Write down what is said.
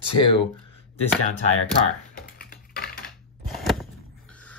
To Discount Tire Car.